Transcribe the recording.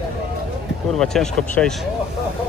Kurwa, ciężko przejść.